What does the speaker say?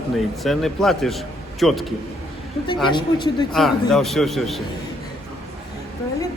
Це не платиш тітки. Ну так я ж хочу до цього. А, да, все, все, все. Туалет.